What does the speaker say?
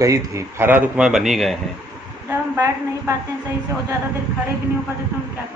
गई थी, फरा तो तुम्हारे बनी गए हैं। जब हम बैठ नहीं पाते हैं सही से और ज़्यादा देर खड़े भी नहीं हो पाते तो हम क्या।